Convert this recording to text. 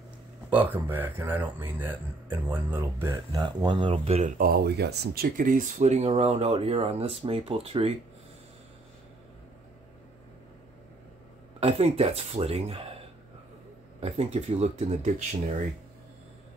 Welcome back, and I don't mean that in one little bit. Not one little bit at all. We got some chickadees flitting around out here on this maple tree. I think that's flitting. I think if you looked in the dictionary,